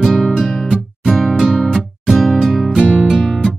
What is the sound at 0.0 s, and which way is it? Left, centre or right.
Music, centre.